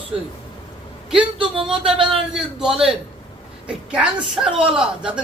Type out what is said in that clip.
কিন্তু মমতা ব্যানার্জির দলের এই ক্যান্সারওয়ালা, যাদের